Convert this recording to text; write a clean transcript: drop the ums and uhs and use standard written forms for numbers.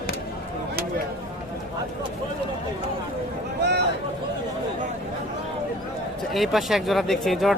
আচ্ছা, এই পাশে এক জোড়া দেখছি, এই জোড়া।